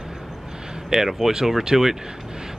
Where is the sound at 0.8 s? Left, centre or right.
Centre.